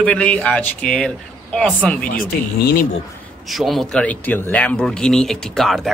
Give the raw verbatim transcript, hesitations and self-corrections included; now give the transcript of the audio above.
ফেলি আজকের অসাম ভিডিওটি। নিয়ে নিব চমৎকার একটি ল্যাম্বরগিনি একটি কার।